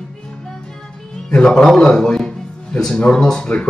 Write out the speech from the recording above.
En la parábola de hoy, el Señor nos recuerda